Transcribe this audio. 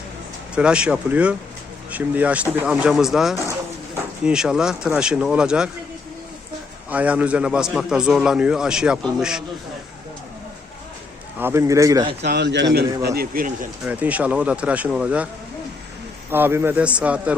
Tıraş yapılıyor. Şimdi yaşlı bir amcamız da inşallah tıraşını olacak. Ayağının üzerine basmakta zorlanıyor. Aşı yapılmış. Abim güle güle. Sağ ol canım benim. Kendine iyi bak. Hadi öpüyorum seni. Evet, inşallah o da tıraşın olacak. Abime de saatler.